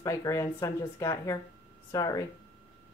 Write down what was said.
My grandson just got here. Sorry.